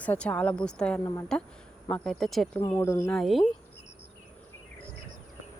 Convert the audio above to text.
చాలా పూస్తాయి అన్నమాట. మాకైతే చెట్లు 3 ఉన్నాయి.